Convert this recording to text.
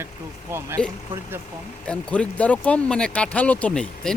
একটু কম, এখন খরিদ্দার কম। এখন খরিদ্দারও কম, মানে কাঁঠালও তো নেই, তাই?